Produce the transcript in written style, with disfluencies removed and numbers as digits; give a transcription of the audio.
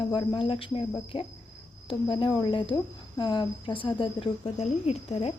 ವರಮಹಾಲಕ್ಷ್ಮಿ ಹಬ್ಬಕ್ಕೆ ತುಂಬಾ ಒಳ್ಳೆಯದು. ಪ್ರಸಾದದ ರೂಪದಲ್ಲಿ ಇಡ್ತಾರೆ.